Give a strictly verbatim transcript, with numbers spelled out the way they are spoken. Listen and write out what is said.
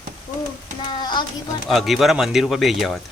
હું ના અગી પર. અઘી પર મંદિર ઉપર બેસી ગયા હોત.